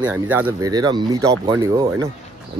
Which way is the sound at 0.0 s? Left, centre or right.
Centre.